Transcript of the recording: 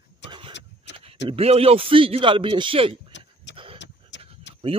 And to be on your feet, you got to be in shape. When you